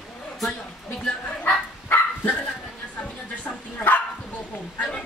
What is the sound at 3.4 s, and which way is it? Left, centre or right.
Bow-wow, left.